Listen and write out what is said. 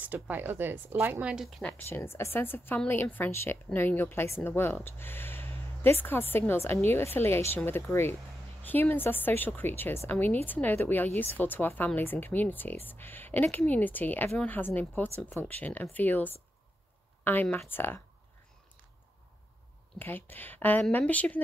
By others, like-minded connections, a sense of family and friendship, knowing your place in the world. This card signals a new affiliation with a group. Humans are social creatures and we need to know that we are useful to our families and communities. In a community, everyone has an important function and feels I matter. Okay, membership in the